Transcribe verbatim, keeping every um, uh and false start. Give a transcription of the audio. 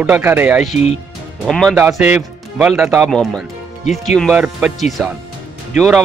का रिहायशी मोहम्मद आसिफ वल्द अता मोहम्मद, जिसकी उम्र पच्चीस साल, जो।